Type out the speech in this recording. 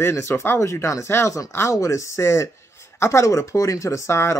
Business. So if I was Udonis Haslem, I would have said, I probably would have pulled him to the side.